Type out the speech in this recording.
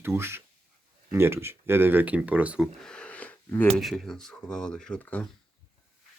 Tłuszcz nie czuć. Jeden wielki po prostu mięsień się schowała do środka.